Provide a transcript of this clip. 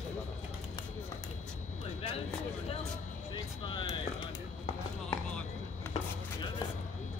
6-5.